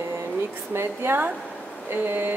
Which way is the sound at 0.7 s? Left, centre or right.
Right.